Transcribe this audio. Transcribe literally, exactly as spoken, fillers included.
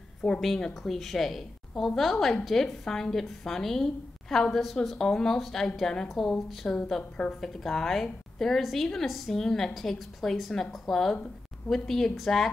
for being a cliche. Although I did find it funny how this was almost identical to The Perfect Guy. There is even a scene that takes place in a club with the exact